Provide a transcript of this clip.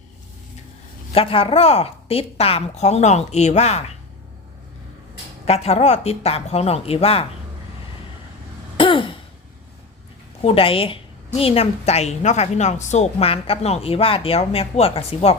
กะทารอติดตามของน้องเอวา กะทารอติดตามของน้องเอวา ผู้ใดมีน้ำใจเนาะค่ะพี่น้องโศกหมานกับน้องเอวาเดี๋ยวแม่ครัวกับสิบอก